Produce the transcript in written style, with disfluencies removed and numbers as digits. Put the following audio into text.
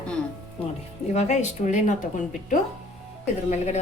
ನೋಡಿ, ಇವಾಗ ಇಷ್ಟು ಹುಳ್ಳಿನ ತೊಗೊಂಡ್ಬಿಟ್ಟು ಇದ್ರ ಮೇಲ್ಗಡೆ.